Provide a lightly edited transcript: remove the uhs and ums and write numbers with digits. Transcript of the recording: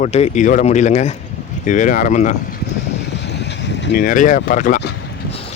போட்டு இதோட முடியலங்க, இது வெறும் ஆரம்பம் தான். நீ நிறைய பறக்கலாம்.